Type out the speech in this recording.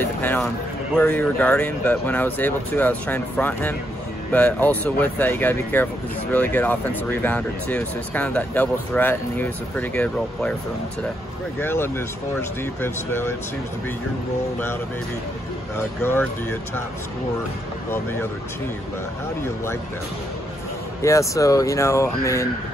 Depending on where you were guarding, but when I was able to, I was trying to front him. But also with that, you got to be careful because he's a really good offensive rebounder too. So he's kind of that double threat, and he was a pretty good role player for them today. Greg Allen, as far as defense now, it seems to be your role now to maybe guard the top scorer on the other team. How do you like that role? Yeah, so, you know, I mean,